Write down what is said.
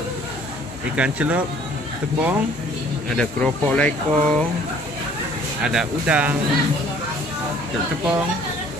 Ikan celup tepung, ada keropok lekor, ada udang celup tepung.